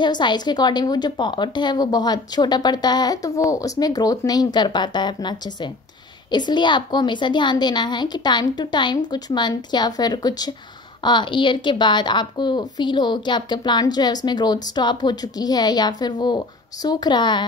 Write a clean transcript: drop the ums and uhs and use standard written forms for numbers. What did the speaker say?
है साइज़ के अकॉर्डिंग वो जो पॉट है वो बहुत छोटा पड़ता है, तो वो उसमें ग्रोथ नहीं कर पाता है अपना अच्छे से। इसलिए आपको हमेशा ध्यान देना है कि time to time कुछ मंथ या फिर कुछ ईयर के बाद आपको फील हो कि आपके प्लांट जो है उसमें ग्रोथ स्टॉप हो चुकी है या फिर वो सूख रहा है।